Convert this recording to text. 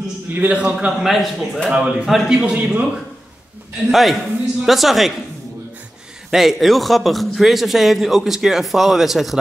Jullie willen gewoon knappe meiden spotten, hè? Hou die piemels in je broek. Hey, dat zag ik. Nee, heel grappig. Creators FC heeft nu ook eens een keer een vrouwenwedstrijd gedaan.